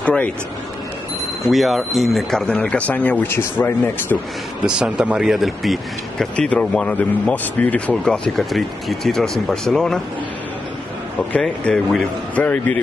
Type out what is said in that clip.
Great. We are in Cardenal Cassanyà, which is right next to the Santa Maria del Pi Cathedral, one of the most beautiful Gothic cathedrals in Barcelona. Okay, with a very beautiful